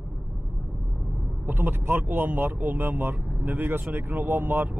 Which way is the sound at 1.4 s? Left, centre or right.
Right.